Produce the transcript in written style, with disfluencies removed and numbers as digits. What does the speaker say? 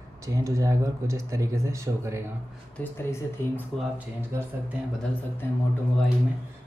Change हो जाएगा और कुछ इस तरीके से शो करेगा। तो इस तरीके से थीम्स को आप चेंज कर सकते हैं, बदल सकते हैं मोटो मोबाइल में।